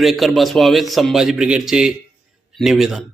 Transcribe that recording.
Breaker बसवावेत, संभाजी ब्रिगेडचे निवेदन.